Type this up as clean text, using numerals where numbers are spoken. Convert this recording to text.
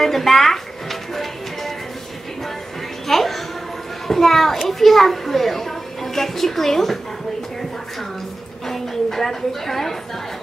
The back. Okay. Now, if you have glue, you get your glue and you rub this part.